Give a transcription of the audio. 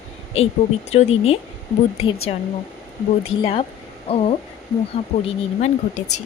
এই পবিত্র দিনে বুদ্ধের জন্ম, বোধিলাভ ও মহাপরিনির্বাণ ঘটেছে।